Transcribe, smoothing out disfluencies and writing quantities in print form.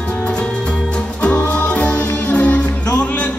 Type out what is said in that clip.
Don't let